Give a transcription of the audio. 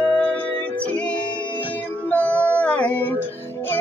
Dirty mind.